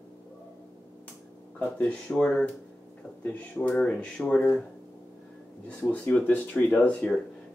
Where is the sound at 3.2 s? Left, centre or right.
Left.